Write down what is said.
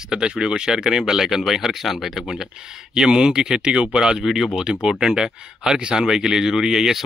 Video को share करें, bell icon दबाएं, हर किसान भाई तक पहुंचाएं। ये मूंग की खेती के ऊपर आज वीडियो बहुत इंपॉर्टेंट है, हर किसान भाई के लिए जरूरी है। ये।